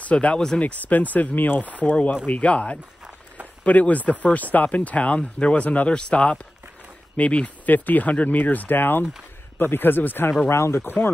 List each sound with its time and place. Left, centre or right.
0.1 s speech: left
1.8 s a man's voice: left
10.9 s speech: left